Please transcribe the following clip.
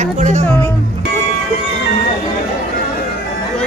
হচ্ছে তো।